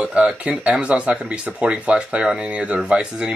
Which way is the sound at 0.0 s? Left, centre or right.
Centre.